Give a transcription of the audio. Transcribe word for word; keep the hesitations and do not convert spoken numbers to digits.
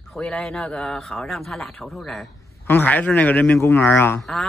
回来那个好让他俩瞅瞅人。还是那个人民公园啊？啊。